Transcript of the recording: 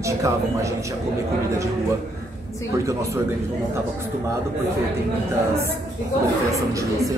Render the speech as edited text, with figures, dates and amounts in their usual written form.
Indicavam a gente a comer comida de rua, porque o nosso organismo não estava acostumado, porque tem muitas proliferação de, sei